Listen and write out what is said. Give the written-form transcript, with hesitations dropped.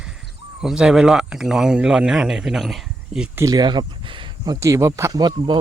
ผมใส่ไปเลาะหนองเลาะหน้าเนี่ยพี่น้องนี่อีกที่เหลือครับ เมื่อกี้บ่